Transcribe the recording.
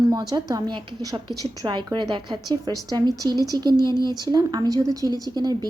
মজা। তো আমি এক একে সব কিছু ট্রাই করে দেখাচ্ছি। ফার্স্টে আমি চিলি চিকেন নিয়ে নিয়েছিলাম। আমি যেহেতু চিলি চিকেনের বিগ